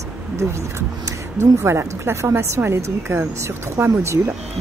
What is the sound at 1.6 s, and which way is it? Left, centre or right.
A woman's voice, right.